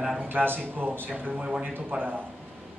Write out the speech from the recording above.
Ganar un clásico siempre es muy bonito para,